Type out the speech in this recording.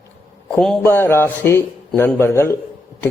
கும்ப ராசி நண்பர்கள்.